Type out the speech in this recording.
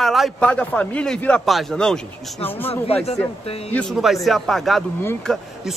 Lá e paga a família e vira a página. Não, gente, isso não vai ser apagado nunca. Isso.